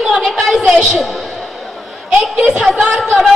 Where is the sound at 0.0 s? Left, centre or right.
Centre.